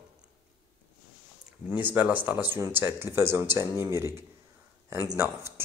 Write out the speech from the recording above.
بالنسبة l'installation تاع التلفازه ونتاع ال numérique، عندنا في.